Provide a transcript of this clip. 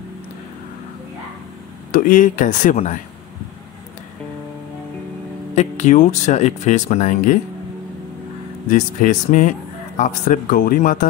तो ये कैसे बनाएं? एक क्यूट सा एक फेस बनाएंगे, जिस फेस में आप सिर्फ गौरी माता।